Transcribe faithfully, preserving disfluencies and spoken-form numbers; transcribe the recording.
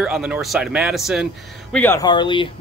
On the north side of Madison. We got Harley.